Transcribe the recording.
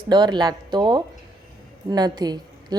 ડર લાગતો નથી.